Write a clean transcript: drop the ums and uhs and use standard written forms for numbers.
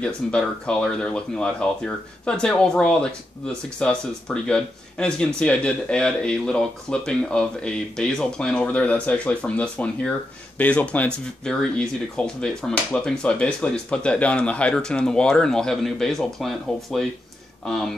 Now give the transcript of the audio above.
Get some better color. They're looking a lot healthier. So I'd say overall the success is pretty good. And as you can see, I did add a little clipping of a basil plant over there. That's actually from this one here. Basil plant's very easy to cultivate from a clipping, so I basically just put that down in the Hydroton in the water, and we'll have a new basil plant hopefully.